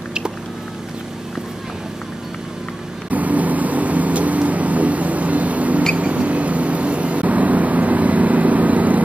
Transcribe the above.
(no speech)